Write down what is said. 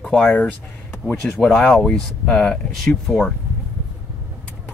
Requires, which is what I always shoot for.